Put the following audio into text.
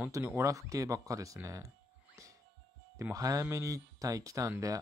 本当にオラフ系ばっかですね。でも早めに1体来たんで、